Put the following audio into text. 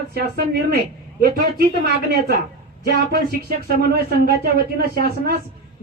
शासन निर्णय यथोचित मागण्याचा, जे आपण शिक्षक समन्वय संघाच्या वतीनं शासनास.